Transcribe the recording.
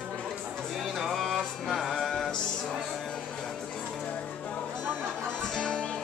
Clean off my sin at the door.